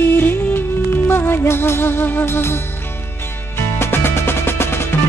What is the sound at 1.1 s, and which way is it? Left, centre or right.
Music, left.